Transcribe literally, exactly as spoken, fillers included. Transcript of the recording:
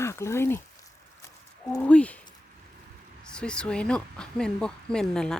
ากเลยนี่ อุ้ย สวยๆเนาะแม่นบ่แม่นนั่นละ